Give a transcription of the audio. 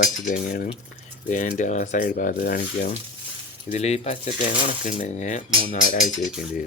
പച്ച തേങ്ങയാണ്. ഇത് എന്റെ സൈഡ് ഭാഗത്ത് കാണിക്കാം. ഇതിൽ ഈ പച്ച തേങ്ങ ഉണക്കുന്നുണ്ടെങ്കിൽ 3-4 ആഴ്ച വെക്കേണ്ടി വരും.